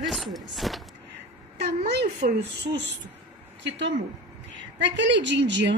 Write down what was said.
Travessuras. Tamanho foi o susto que tomou. Daquele dia em diante,